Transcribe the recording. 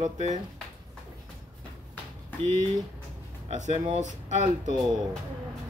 Y hacemos alto.